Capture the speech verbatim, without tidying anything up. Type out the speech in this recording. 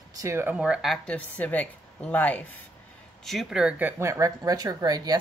to a more active civic life. Jupiter went retrograde yesterday.